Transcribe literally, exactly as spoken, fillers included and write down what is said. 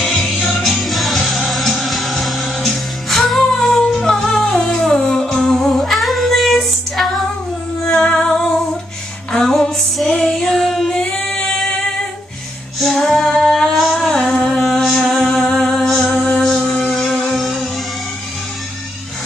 Oh, oh, oh, at least out loud, I won't say I'm in love.